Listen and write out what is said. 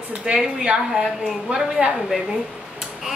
Today we are having, what are we having, baby?